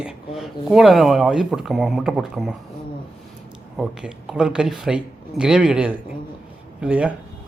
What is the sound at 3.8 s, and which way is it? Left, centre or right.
Speech, centre.